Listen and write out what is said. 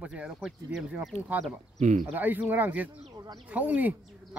ꯑꯗꯣ ꯑꯩꯈꯣꯏ ꯇꯤꯗꯤꯑꯦꯝꯁꯦ ꯃꯄꯨꯡ ꯐꯥꯗꯕ꯫ ꯑꯗ ꯑꯩꯁꯨ ꯉꯔꯥꯡꯁꯦ ꯊꯧꯅꯤ꯫